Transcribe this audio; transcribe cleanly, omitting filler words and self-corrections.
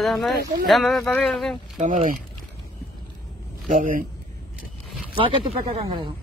Déjame ver, para ver. Déjame ver. Está bien. ¿Para qué tú pescas cangrejo?